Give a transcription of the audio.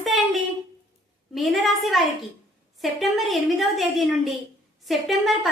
నమస్తే అండి. మీనరాశి వారికి సెప్టెంబర్ 8వ తేదీ నుండి సెప్టెంబర్